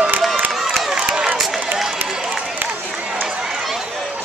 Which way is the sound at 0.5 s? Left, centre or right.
Centre.